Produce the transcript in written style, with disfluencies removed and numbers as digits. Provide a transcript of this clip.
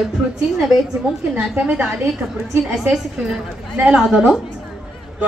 بروتين نباتي ممكن نعتمد عليه كبروتين أساسي في بناء العضلات؟